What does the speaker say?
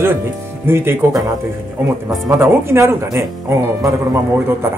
々に抜いていこうかなというふうに思ってます。まだ大きなるんかね。うん、まだこのまま置いとったら。